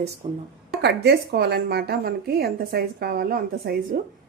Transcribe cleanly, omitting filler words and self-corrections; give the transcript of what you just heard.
చేసుకుందాం. కట్ చేసుకోవాలన్నమాట. మనకి ఎంత సైజు కావాలో అంత సైజు.